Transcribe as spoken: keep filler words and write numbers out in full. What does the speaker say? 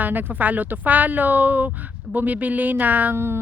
Nagfa-follow to follow, bumibili ng